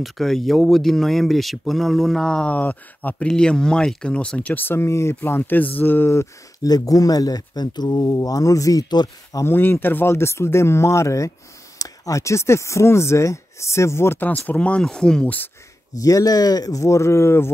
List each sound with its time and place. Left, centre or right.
0.0 s speech: centre
2.2 s speech: centre
2.5 s speech: left
3.3 s speech: centre
4.6 s speech: left
6.6 s speech: left
9.4 s speech: left
11.8 s speech: left
14.2 s speech: left
14.8 s speech: centre
15.2 s speech: left
16.0 s speech: left